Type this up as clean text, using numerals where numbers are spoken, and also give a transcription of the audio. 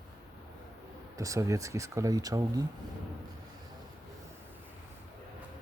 To sowieckie z kolei czołgi.